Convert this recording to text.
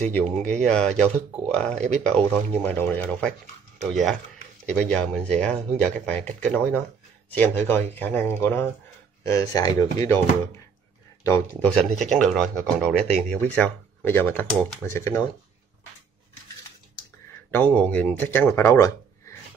Sử dụng cái giao thức của FX3U thôi, nhưng mà đồ này là đồ fake, đồ giả. Thì bây giờ mình sẽ hướng dẫn các bạn cách kết nối nó, xem thử coi khả năng của nó xài được với đồ xịn thì chắc chắn được rồi, còn đồ rẻ tiền thì không biết sao. Bây giờ mình tắt nguồn, mình sẽ kết nối. Đấu nguồn thì chắc chắn mình phải đấu rồi.